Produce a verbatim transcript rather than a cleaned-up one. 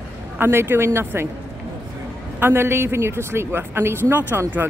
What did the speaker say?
And they're doing nothing. And they're leaving you to sleep rough. And he's not on drugs.